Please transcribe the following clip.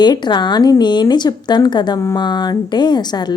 Date రాని నేనే చెప్తాను కదమ్మా అంటే సర్లే.